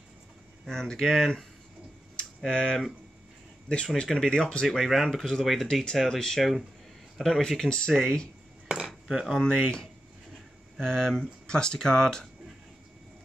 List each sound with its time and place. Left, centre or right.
0.7 s speech: centre
2.4 s speech: centre
4.6 s speech: centre
5.2 s speech: centre
7.4 s speech: centre
8.6 s dishes: centre
10.8 s speech: centre